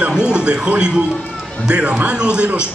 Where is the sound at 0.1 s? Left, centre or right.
Centre.